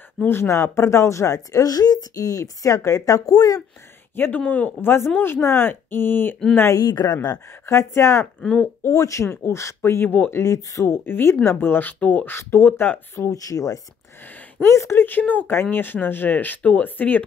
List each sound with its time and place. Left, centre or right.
0.3 s a woman's voice: left
4.1 s speech: left
6.7 s speech: left
7.6 s speech: left
10.0 s speech: left
10.4 s a woman's voice: left
11.1 s speech: left
12.4 s speech: left
13.3 s a woman's voice: left
14.6 s speech: left